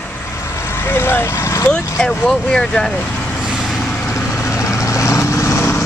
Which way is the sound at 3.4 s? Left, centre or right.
Centre.